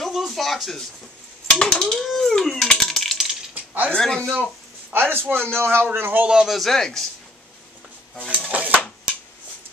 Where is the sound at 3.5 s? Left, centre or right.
Right.